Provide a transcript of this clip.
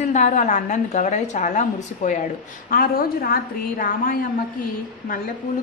తహసీల్దారు అలా అన్నందుకు గవరయ్య చాలా మురిసిపోయాడు. ఆ రోజు రాత్రి రామాయమ్మకి మల్లెపూలు.